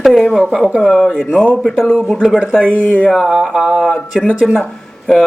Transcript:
అంటే ఒక ఎన్నో పిట్టలు గుడ్లు పెడతాయి. ఆ చిన్న చిన్న.